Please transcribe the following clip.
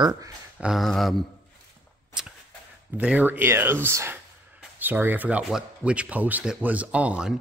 There is, sorry, I forgot which post it was on.